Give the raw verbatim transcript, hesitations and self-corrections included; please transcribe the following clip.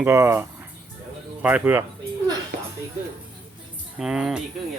ก็ ควายเผือก ปีสามปีครึ่ง อืม ปีครึ่ง.